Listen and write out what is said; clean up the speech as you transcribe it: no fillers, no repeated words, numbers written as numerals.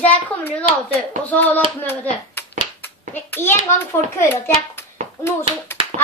Der kommer det nå, vet du. Og så da kommer jeg, vet du. Med en gang folk hører at jeg noe som